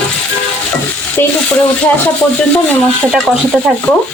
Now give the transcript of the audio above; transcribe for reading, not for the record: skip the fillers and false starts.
তেল উপরে উঠে আসা পর্যন্ত আমি মশলাটা কষাতে থাকবো।